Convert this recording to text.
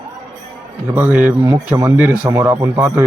हे बघा, हे मुख्य मंदिर आहे समोर आपण पाहतोय.